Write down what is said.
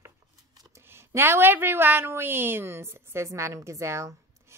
Now everyone wins, says Madame Gazelle.